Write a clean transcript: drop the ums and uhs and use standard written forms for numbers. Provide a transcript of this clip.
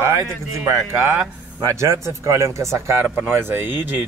Vai ter que desembarcar. Não adianta você ficar olhando com essa cara pra nós aí, de